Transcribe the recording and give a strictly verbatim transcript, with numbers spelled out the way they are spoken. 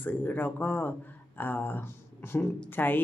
สือเราก็ ใช้